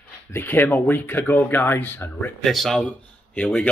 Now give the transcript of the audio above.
They came a week ago, guys, and ripped this out. Here we go.